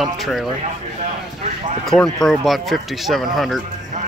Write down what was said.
Dump trailer. The Corn Pro bought 5700.